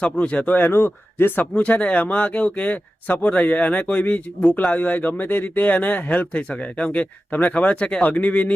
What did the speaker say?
સપનું છે, તો એનું જે સપનું છે ને એમાં કેવું કે સપોર્ટ રહી જાય, એને કોઈ બી બુક લાવી હોય, ગમે તે રીતે એને હેલ્પ થઈ શકે. કેમ કે તમને ખબર જ છે કે અગ્નિવીરની.